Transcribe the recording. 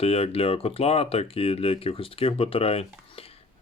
Як для котла, так і для якихось таких батарей.